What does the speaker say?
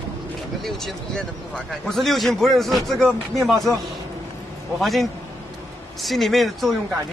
六亲不认的步伐看。不是六亲不认，是这个面包车，我发现心里面的作用感觉。